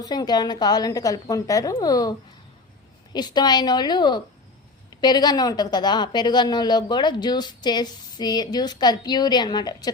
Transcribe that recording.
ఇంకేమైనా కావాలంటే కలుపుకుంటారు. ఇష్టమైన వాళ్ళు పెరుగన్నం ఉంటుంది కదా, పెరుగన్నంలో కూడా జ్యూస్ చేసి, జ్యూస్ కాదు ప్యూరీ అనమాట.